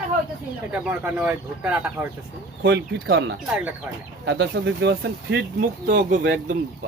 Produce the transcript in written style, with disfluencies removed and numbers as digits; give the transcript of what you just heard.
এটা মনে করেন ওই ভুট্টার আটা খাওয়াইতেছি। খোল ফিট খাওয়ান না? না, এগুলো খাওয়াই না। আর দর্শক দেখতে পাচ্ছেন ফিড মুক্ত গরু একদম।